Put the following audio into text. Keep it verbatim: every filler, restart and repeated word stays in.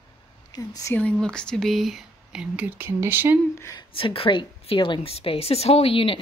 And ceiling looks to be in good condition. It's a great feeling space. This whole unit.